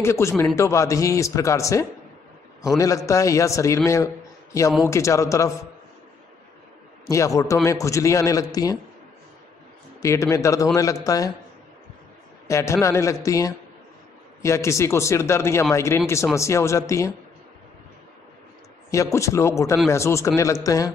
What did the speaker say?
के कुछ मिनटों बाद ही इस प्रकार से होने लगता है, या शरीर में या मुंह के चारों तरफ या होठों में खुजली आने लगती है, पेट में दर्द होने लगता है, ऐंठन आने लगती है, या किसी को सिर दर्द या माइग्रेन की समस्या हो जाती है, या कुछ लोग घुटन महसूस करने लगते हैं।